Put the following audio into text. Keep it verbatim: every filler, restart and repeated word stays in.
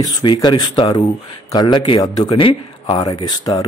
స్వీకరిస్తారు, కళ్ళకి అద్దుకుని ఆరగిస్తారు.